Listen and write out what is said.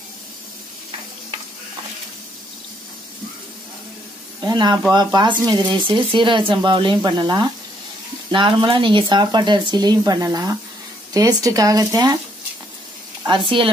நான் பாஸ்மதி ரைஸு சீரக சம்பாவிலையும் பண்ணலாம், நார்மலாக நீங்கள் சாப்பாட்டு அரிசிலையும் பண்ணலாம். டேஸ்ட்டுக்காகத்தான் அரிசிகளை.